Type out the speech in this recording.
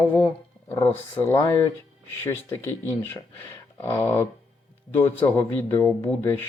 Розсилають щось таке інше. До цього відео буде.